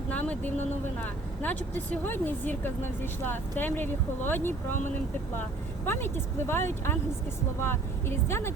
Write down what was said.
Нами дивна новина. Начебто сьогодні зірка знов зійшла в темряві холодній променем тепла. В пам'яті спливають ангельські слова, і різдвяна.